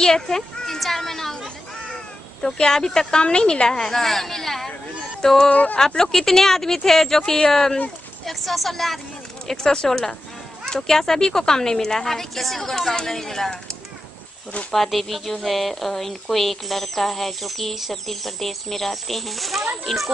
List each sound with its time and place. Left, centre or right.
0.0 s a child's voice: centre
2.4 s speech: centre
5.5 s speech: left
5.8 s speech: centre
8.3 s speech: centre
9.5 s speech: centre
14.7 s speech: centre